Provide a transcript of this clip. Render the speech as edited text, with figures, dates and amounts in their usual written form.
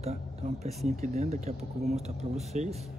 Tá? Tem uma pecinha aqui dentro, daqui a pouco eu vou mostrar pra vocês.